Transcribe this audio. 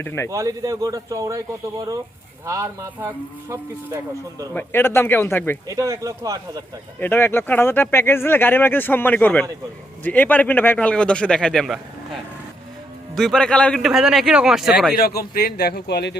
নাই। কোয়ালিটি দেখো, গোটা চওড়াই কত বড়, ঘাড় মাথা সবকিছু দেখো সুন্দর। ভাই, এটার দাম কেমন থাকবে? এটাও 1,08,000 টাকা। এটাও 1,08,000 টাকা প্যাকেজ দিলে গাড়ি ভাড়া কিছু সম্মানই করবেন। সম্মানই করবো। জি, এই পারে পিনটা ভাই একটু হালকা করে দর্শক দেখাই দিই আমরা। হ্যাঁ। দুই পারে কালার কিন্তু ভাইজান একই রকম আসছে প্রায়। একই রকম প্রিন্ট, দেখো কোয়ালিটি।